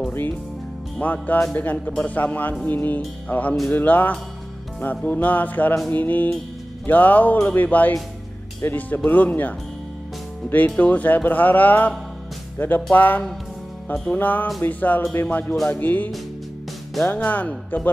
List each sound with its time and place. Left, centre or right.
1.0 s speech: left
10.5 s speech: left